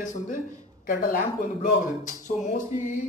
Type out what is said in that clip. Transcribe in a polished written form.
வந்து கரெக்டாக லேம்ப் வந்து ப்ளோ ஆகுது. So mostly.